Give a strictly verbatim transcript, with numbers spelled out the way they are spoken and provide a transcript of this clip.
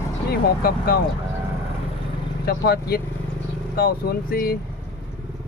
มีหกกับเก้า เฉพาะจิต เก้าศูนย์สี่